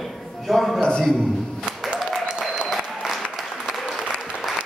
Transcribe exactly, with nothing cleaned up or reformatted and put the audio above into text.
Jorge Brasil.